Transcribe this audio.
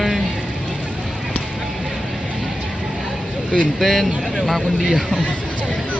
ย ตื่นเต้นมาคนเดียว